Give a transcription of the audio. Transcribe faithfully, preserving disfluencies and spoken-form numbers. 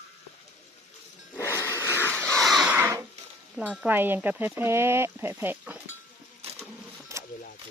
ปลาไกลยังกับแพ้แพ้แพ้แพ้